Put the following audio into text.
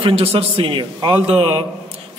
Fringes are seen here. All the